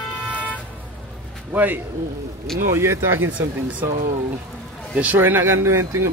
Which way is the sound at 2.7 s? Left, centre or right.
Right.